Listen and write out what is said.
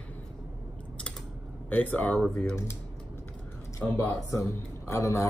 XR review. Unboxing. I don't know.